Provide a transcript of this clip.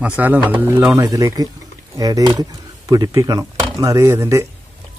മസാല നല്ലോണം ഇതിലേക്ക് ആഡ് ചെയ്ത് പിടിപ്പിക്കണം, എന്നാലേ അതിന്റെ